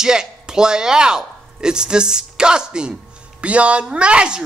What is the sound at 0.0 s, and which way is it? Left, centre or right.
Speech, centre.